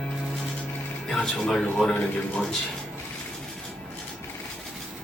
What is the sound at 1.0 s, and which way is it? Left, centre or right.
Speech, centre.